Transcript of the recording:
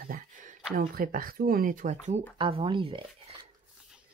Là, on prépare tout, on nettoie tout avant l'hiver.